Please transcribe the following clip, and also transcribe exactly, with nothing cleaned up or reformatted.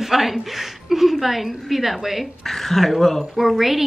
Fine. Fine. Be that way. I will. We're rating.